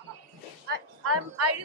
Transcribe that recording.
I.